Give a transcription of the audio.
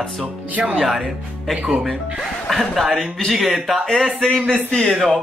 Cazzo, diciamo, studiare è come andare in bicicletta e essere investito.